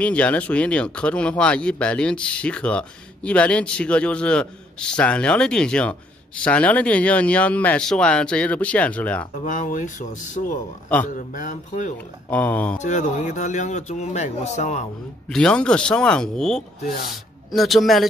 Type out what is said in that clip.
民间的素心锭，克重的话107克，107克就是3两的定型，3两的定型，你想卖10万，这也是不现实的。老板，我跟你说实话吧，这是买俺朋友的。哦。这个东西他两个总共卖给我3万5。两个3万5？对呀。那这卖的。